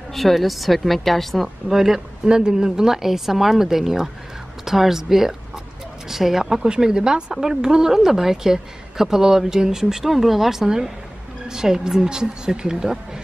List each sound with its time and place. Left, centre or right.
0.1 s a woman's voice: centre
1.7 s a woman's voice: centre
2.2 s speech: right
3.0 s a woman's voice: centre
6.7 s a woman's voice: right